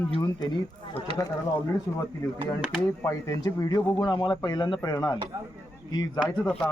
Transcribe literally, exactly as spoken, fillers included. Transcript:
घेऊन त्यांनी स्वच्छता करायला ऑलरेडी सुरुवात केली होती आणि ते पाहि त्यांचे व्हिडिओ बघून आम्हाला पहिल्यांदा प्रेरणा आली की जायचंच आता.